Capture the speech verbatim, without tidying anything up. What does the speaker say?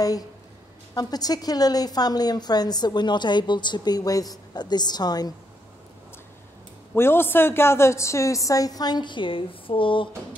And particularly family and friends that we're not able to be with at this time. We also gather to say thank you for